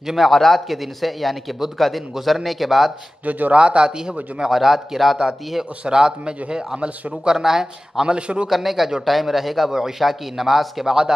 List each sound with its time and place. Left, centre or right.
0.0 s a man's voice: centre
0.3 s speech: centre
3.3 s a man's voice: right
3.5 s a man's voice: right
4.1 s a man's voice: centre
5.2 s a man's voice: centre
5.9 s a man's voice: right
7.2 s a man's voice: centre
8.0 s a man's voice: right
8.5 s a man's voice: centre